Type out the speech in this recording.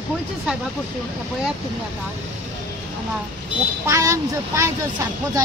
गोंयच्या सायबा कडसून हें पळयात तुमी आतां हांगा हे पांयांक जर पांय जर सारको जाय.